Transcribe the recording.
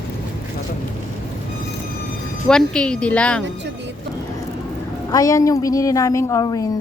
1 KD lang. Ayan yung binili naming orange.